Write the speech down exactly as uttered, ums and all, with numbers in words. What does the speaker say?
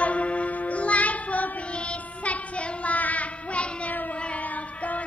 Life will be such a lark when the world goes.